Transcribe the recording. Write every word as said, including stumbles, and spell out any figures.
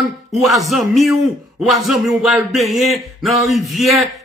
Ou a zanmi ou, ou a zanmi ou pral benyen nan rivyè.